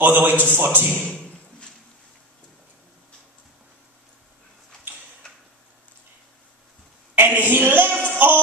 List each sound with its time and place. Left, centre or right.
0.0 s a man's voice: right
7.2 s a sound: right
8.0 s music: right